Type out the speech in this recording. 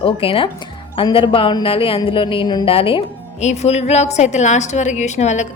ఓకేనా? అందరు బాగుండాలి, అందులో నేను ఉండాలి. ఈ ఫుల్ వ్లాగ్స్ అయితే లాస్ట్ వరకు చూసిన వాళ్ళకి.